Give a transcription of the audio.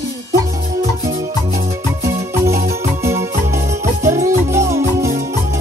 ¡Qué rico!